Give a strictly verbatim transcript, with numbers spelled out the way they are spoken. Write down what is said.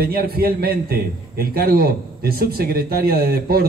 Desempeñar fielmente el cargo de subsecretaria de Deportes.